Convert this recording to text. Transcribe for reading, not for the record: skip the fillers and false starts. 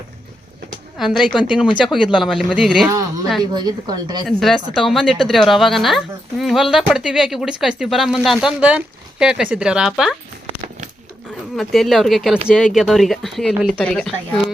ಅಂದ್ರೆ ಈಗ ಒಂದು ತಿಂಗಳು ಮುಂಚೆಗೆ ಹೋಗಿದ್ಲಲ್ಲ ಅಲ್ಲಿ ಮದುವೆಗೆ ರೀ. ಮದಿಗೆ ಹೋಗಿದ್ಕೊಂಡು ಡ್ರೆಸ್. ಡ್ರೆಸ್ ತೊಗೊಂಬಂದು ಇಟ್ಟಿದ್ರಿ ಅವ್ರು ಅವಾಗನ. ಹೊಲ್ದಾಗ ಕೊಡ್ತೀವಿ, ಆಕಿ ಗುಡಿಸಿ ಕಳಿಸ್ತೀವಿ ಬರ ಮುಂದೆ ಅಂತಂದು ಹೇಳಿ ಕಳ್ಸಿದ್ರಿ ಅವ್ರ ಅಪ್ಪ. ಮತ್ತೆ ಎಲ್ಲಿ ಅವ್ರಿಗೆ ಕೆಲಸ ಜಗ್ಗಿ ಅದವ್ರೀಗ, ಎಲ್ಲಿ ಹೊಲಿತಾರೀಗ.